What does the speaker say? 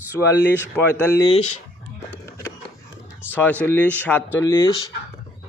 44, 45, 46, 47।